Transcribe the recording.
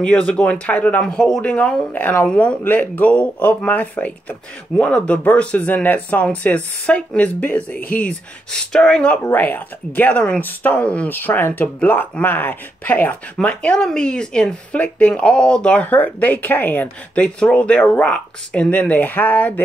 Years ago entitled, I'm Holding On and I Won't Let Go of My Faith. One of the verses in that song says, Satan is busy. He's stirring up wrath, gathering stones, trying to block my path. My enemies inflicting all the hurt they can. They throw their rocks and then they hide.